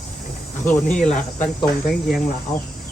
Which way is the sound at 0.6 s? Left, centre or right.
Centre.